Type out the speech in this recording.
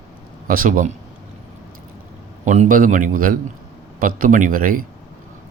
அசுபம். 9 மணி முதல் 10 மணி வரை.